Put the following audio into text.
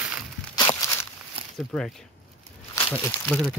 It's a brick, but it's, look at the